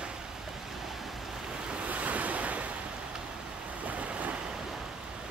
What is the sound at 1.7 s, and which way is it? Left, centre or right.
Waves, right.